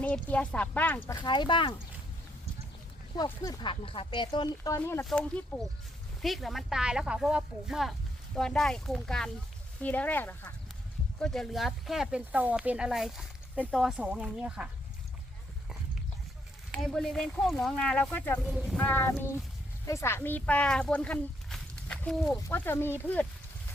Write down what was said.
เนเปียสับบ้างตะไคร้บ้าง พวกพืชผักนะคะ แต่ตอนนี้นะตรงที่ปลูกพริกนะมันตายแล้วค่ะ เพราะว่าปลูกเมื่อตอนได้โครงการทีแรกๆนะคะ ก็จะเหลือแค่เป็นตอเป็นอะไรเป็นตอสองอย่างนี้ค่ะ ในบริเวณโคกหนองนาเราก็จะมีปลา มีในสระมีปลาบนคัน คูก็จะมีพืช